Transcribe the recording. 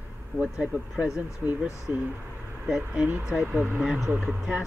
what type of presents we receive, that any type of natural catastrophe.